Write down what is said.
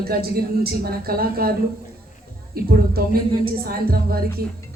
మల్కాజిగిరి నుంచి మన కళాకారులు ఇప్పుడు 9 నుంచి సాయంత్రం వారికి.